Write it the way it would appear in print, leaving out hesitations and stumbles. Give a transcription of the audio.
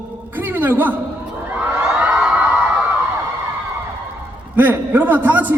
Criminal과 네, 여러분 다 같이.